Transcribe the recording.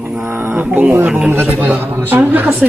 Mga bungo andun sa baba. Ah, nakasay.